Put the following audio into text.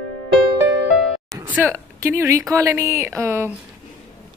So, can you recall any